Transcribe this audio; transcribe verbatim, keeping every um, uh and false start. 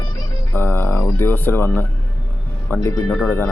ഉദ്യോഗസ്ഥർ വന്ന് വണ്ടി പിന്നോട്ടെടുക്കാൻ.